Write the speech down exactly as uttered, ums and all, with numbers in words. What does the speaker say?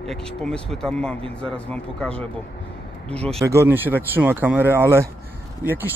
Jakieś pomysły tam mam, więc zaraz wam pokażę, bo dużo wygodnie się tak trzyma kamerę, ale jakiś